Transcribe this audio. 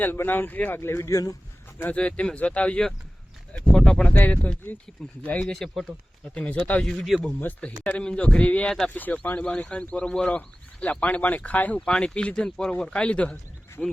બનાવવાનું છે આગલે વિડીયોનું. ન જોઈએ તમે જોતા આવજો. ફોટો પણ અત્યારે તો નથી, આવી જશે ફોટો, તો તમે જોતા આવજો. વિડીયો બહુ મસ્ત છે. અત્યારે મેં જો ઘરે વ્યા હતા, પછી પાણી બાણી ખાઈને પોરો બોરો, એટલે પાણી બાણી ખાય, હું પાણી પી લીધું ને પોરો બોરો ખાઈ લીધો. હું.